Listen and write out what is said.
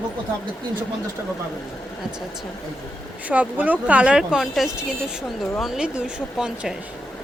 কোথাও আপনি 350 টাকা পাবেন না। আচ্ছা আচ্ছা, সবগুলো কালার কন্ট্রাস্ট কিন্তু সুন্দর, অনলি 250।